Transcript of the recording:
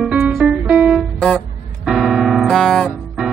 (no speech)